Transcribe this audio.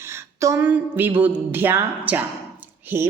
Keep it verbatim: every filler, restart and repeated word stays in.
ത്വം വിബുദ്ധ്യാ ച. ഹേ.